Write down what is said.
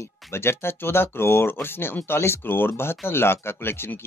Budget था 14 करोड़ और इसने 39 करोड़ 72 लाख का कलेक्शन किया।